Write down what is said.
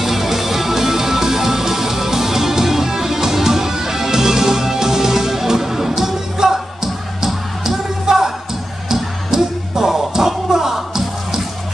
Give me five! Give me five! Hit the home run!